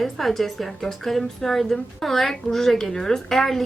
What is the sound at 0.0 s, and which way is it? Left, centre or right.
A woman's voice, centre.